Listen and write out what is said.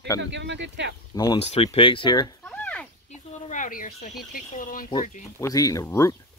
There you go, give him a good tap. Nolan's three pigs here. Come on. He's a little rowdier, so he takes a little encouraging. What's he eating? A root?